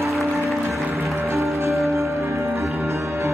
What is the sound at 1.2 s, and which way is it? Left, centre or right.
Music, right.